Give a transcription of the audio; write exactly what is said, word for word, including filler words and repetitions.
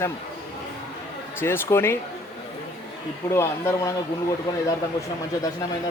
చేసుకొని ఇప్పుడు అందరు కూడా గుండ్లు కొట్టుకొని యథార్థంగా వచ్చిన మంచిగా దర్శనం అయిందా?